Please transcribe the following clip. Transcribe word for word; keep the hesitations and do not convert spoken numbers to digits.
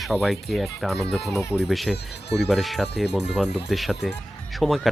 সবাইকে একটা আনন্দঘন পরিবেশে পরিবারের সাথে, বন্ধুবান্ধবদের সাথে সময়।